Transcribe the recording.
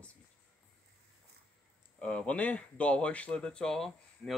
Світі. Вони довго йшли до цього. Не.